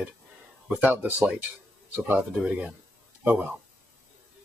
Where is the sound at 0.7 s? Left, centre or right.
Right.